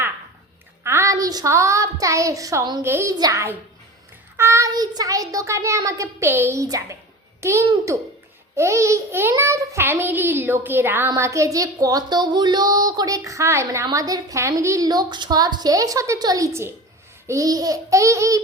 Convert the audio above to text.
আমি সব চায়ের সঙ্গেই যাই, আর এই চায়ের দোকানে আমাকে পেয়েই যাবে। কিন্তু এই এনার ফ্যামিলির লোকেরা আমাকে যে কতগুলো করে খায়, মানে আমাদের ফ্যামিলির লোক সব শেষ হতে চলিছে। এই এই এই।